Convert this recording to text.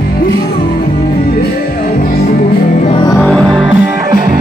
Ooh, yeah, watch the world.